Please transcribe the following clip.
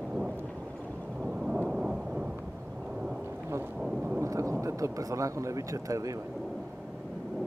No está contento el personal con el bicho está arriba.